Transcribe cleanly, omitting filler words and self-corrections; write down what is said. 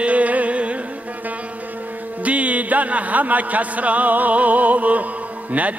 دیدن همه کس را.